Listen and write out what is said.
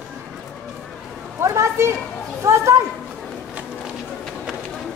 Formasi selesai.